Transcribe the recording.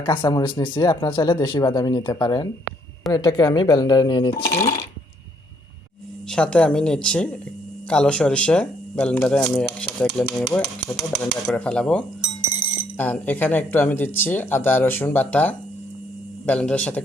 কাঁচামরিচ নিচ্ছি, আপনারা চাইলে দেশি বাদামি নিতে পারেন। এটাকে আমি ব্লেন্ডারে নিয়ে নিচ্ছি। সাথে আমি নিচ্ছি কালো সরিষা, ব্লেন্ডারে আমি একসাথে এগুলো নিয়ে নেবো, একসাথে ব্লেন্ডার করে ফেলাবো। অ্যান্ড এখানে একটু আমি দিচ্ছি আদা রসুন বাটা ব্লেন্ডারের সাথে।